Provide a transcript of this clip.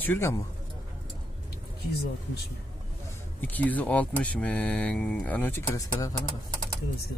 Yurgan bu? 260 ming. 260 ming. Anavi краска lar qanaqa? Краска.